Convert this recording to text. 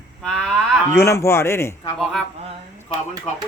มา อยู่น้ำพ่อเด้นี่ ครับ บอกครับ ขอบคุณขอบคุณ